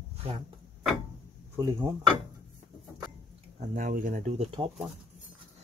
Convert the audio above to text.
Clamp fully home, and now we're gonna do the top one.